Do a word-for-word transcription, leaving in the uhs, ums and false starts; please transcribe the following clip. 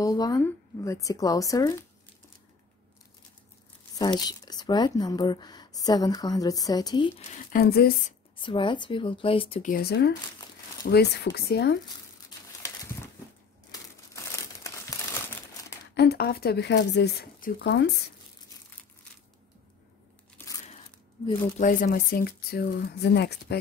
One, let's see closer. Such thread number seven hundred thirty, and these threads we will place together with fuchsia. And after we have these two cones, we will place them, I think, to the next pack.